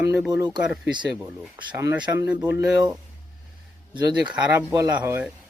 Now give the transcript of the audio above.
বলুক আর পিছে বলুক, সামনাসামনি বললেও যদি খারাপ বলা হয়।